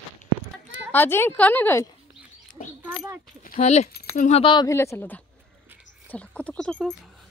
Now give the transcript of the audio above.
अजी कने गइल? हाँ ले वहाँ बाबा भी ले चलो। चलो कुतु कुतु कुतु।